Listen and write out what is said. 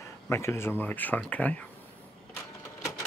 Mechanism works okay.